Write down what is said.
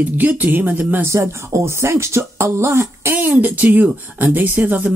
Good to him, and the man said, "Oh, thanks to Allah and to you." And they say that the